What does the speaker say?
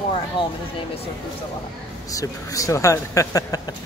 More at home. His name is Sir Poopsalot. Sir Poopsalot.